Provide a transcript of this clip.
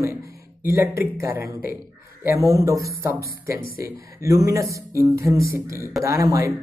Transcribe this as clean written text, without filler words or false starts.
Electric current, amount of substance, luminous intensity. പ്രധാനമായും.